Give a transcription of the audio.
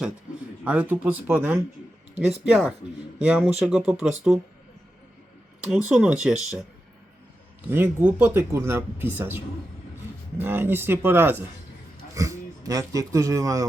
Ale tu pod spodem jest piach. Ja muszę go po prostu usunąć jeszcze. Nie głupoty kurna pisać. No nic nie poradzę. Jak niektórzy mają.